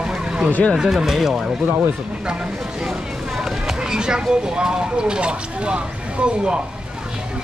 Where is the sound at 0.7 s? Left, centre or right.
Centre.